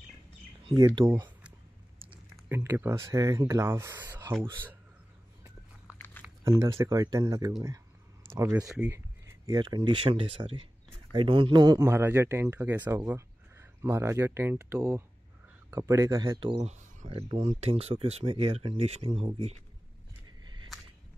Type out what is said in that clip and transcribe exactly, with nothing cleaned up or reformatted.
ये दो इनके पास है ग्लास हाउस, अंदर से कर्टन लगे हुए हैं, obviously air condition है सारे। I don't know Maharaja tent का कैसा होगा। महाराजा टेंट तो कपड़े का है, तो I don't think so कि उसमें एयर कंडीशनिंग होगी।